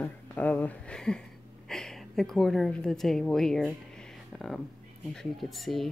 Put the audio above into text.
Of the corner of the table here, if you could see.